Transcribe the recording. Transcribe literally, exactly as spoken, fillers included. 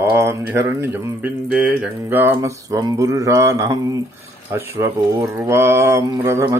హిరణ్యం విందే జంగామస్వం పురుషానహం అశ్వపూర్వాం రథమ.